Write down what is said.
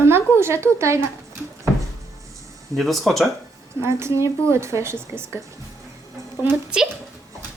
No na górze, tutaj. Na... Nie doskoczę? No ale to nie były twoje wszystkie skoki. Pomóc ci?